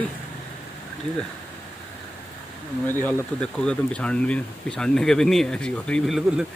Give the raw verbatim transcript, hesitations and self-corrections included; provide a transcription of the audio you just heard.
ठीक है, मेरी हालत तो देखोगे तुम पिछाड़ भी पिछाड़ने के भी नहीं है ऐसी हो रही बिल्कुल।